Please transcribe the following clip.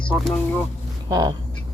ชุดหนึ่งอยู่ ค่ะ